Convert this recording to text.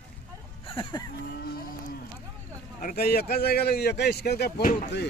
अरे काही एका जागेला एका इशक्यात काय फळ होतंय?